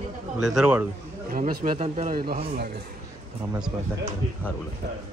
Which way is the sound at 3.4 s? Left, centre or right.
Centre.